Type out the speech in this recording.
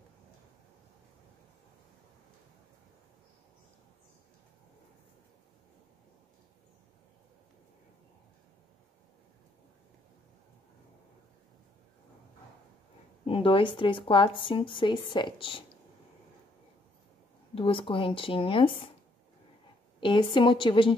1, 2, 3, 4, 5, 6, 7. Duas correntinhas. Esse motivo a gente